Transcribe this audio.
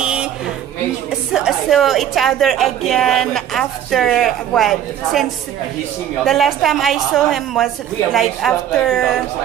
Saw each other again after what? Since the last time I saw him was like after.